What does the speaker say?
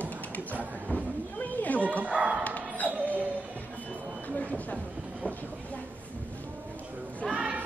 Gibt's einfach. Kiro, komm.